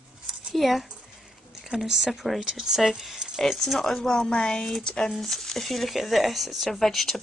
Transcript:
Here, they're kind of separated, so it's not as well made. And if you look at this, it's a vegetable.